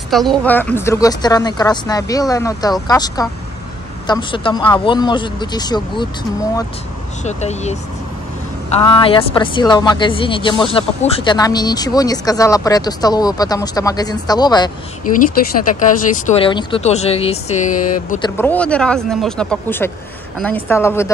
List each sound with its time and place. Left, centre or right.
0.1 s speech: centre
7.2 s speech: left
8.8 s speech: centre
16.1 s speech: centre
18.3 s speech: centre